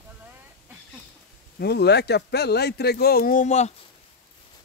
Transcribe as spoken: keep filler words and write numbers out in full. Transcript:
Moleque, a Pelé entregou uma.